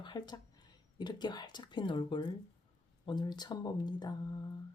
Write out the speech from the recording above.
활짝 이렇게 활짝 핀 얼굴 오늘 처음 봅니다.